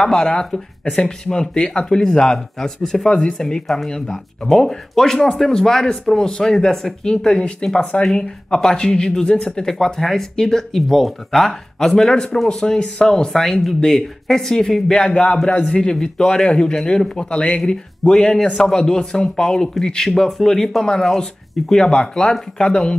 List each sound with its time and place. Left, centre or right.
0.0 s speech: centre
20.1 s speech: centre